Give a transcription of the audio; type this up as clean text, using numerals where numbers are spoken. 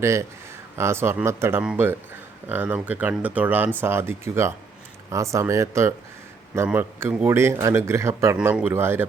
ആ സ്വർണ്ണത്തിടമ്പ് നമുക്ക് കണ്ടു തൊഴാൻ സാധിക്കുക. ആ സമയത്ത് നമുക്കും കൂടി അനുഗ്രഹപ്പെടണം ഗുരുവായൂരപ്പൻ.